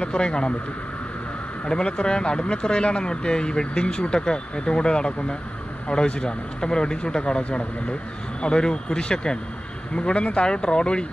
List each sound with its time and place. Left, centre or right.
0.0 s speech: left
1.7 s speech: left